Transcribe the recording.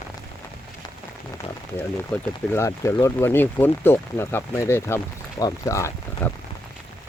นะครับแถวนี้ก็จะเป็นลานจอดรถวันนี้ฝนตกนะครับ ไม่ได้ทำความสะอาดนะครับ